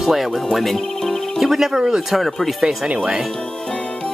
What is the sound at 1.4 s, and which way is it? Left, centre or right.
Speech, centre.